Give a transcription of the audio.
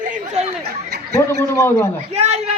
சொல்லு. கூட்டம் கூட்டமா வருவாங்க. ஏறி.